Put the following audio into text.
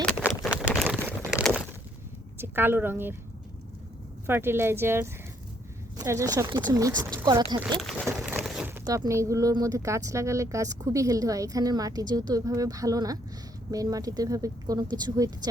যে কালো রঙের ফার্টিলাইজার টাইজার সব কিছু মিক্সড করা থাকে। তো আপনি এগুলোর মধ্যে গাছ লাগালে গাছ খুবই হেলদি হয়। এখানের মাটি যেহেতু ওইভাবে ভালো না, মেন মাটিতে ওইভাবে কোনো কিছু হইতে চায়।